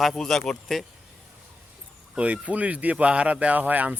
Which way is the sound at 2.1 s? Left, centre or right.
Right.